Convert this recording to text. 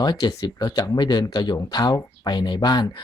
170 เราจะไม่เดินกระโหยงเท้าไปในบ้าน